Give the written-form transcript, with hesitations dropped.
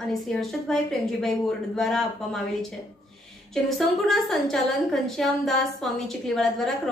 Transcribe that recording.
અને શ્રી હર્ષદભાઈ પ્રેમજીભાઈ બોરડ દ્વારા આપવામાં આવેલી છે, જેનું સંપૂર્ણ સંચાલન ઘનશ્યામદાસ સ્વામી ચીખલીવાળા દ્વારા.